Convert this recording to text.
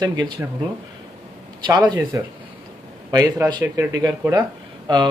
Time గెలిచినప్పుడు చాలా చేశారు. వైఎస్ రాజశేఖర రెడ్డి గారు కూడా.